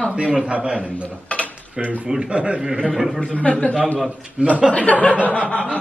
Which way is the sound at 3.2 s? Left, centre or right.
Left.